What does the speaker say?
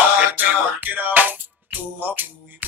Can we work it out? How can we?